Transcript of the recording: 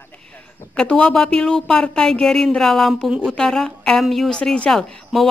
Ketua Bapilu Partai Gerindra Lampung Utara, M. Yusrizal,